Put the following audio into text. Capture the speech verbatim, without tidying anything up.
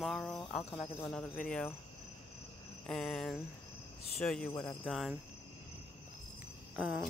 Tomorrow I'll come back and do another video and show you what I've done. Um,